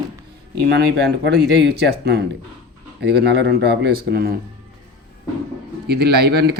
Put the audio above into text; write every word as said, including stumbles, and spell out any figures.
ఈ మనం ఈ పెంట కూడా ఇదే యూజ్ చేస్తున్నామండి. అది నలభై రెండు డ్రాపులు వేసుకున్నాను. ఇది లైవ్ అండి.